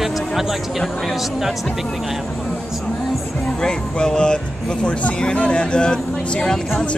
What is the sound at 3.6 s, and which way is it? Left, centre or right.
Speech, centre.